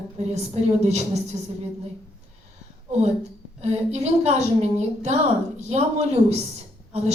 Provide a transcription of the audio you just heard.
З періодичністю завідною. От. І він каже мені: да, я молюсь, але